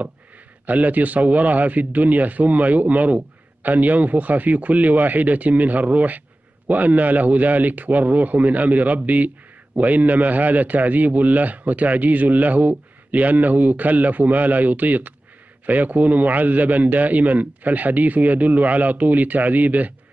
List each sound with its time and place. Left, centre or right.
0.7 s a man's voice: right